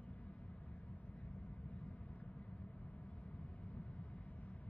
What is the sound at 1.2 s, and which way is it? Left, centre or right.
Vehicle, left.